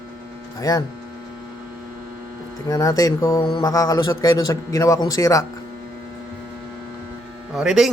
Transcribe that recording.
Ayan. Tingnan natin kung makakalusot kayo dun sa ginawa kong sira. O, reading.